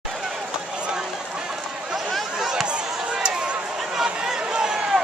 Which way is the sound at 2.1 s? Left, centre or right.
Centre.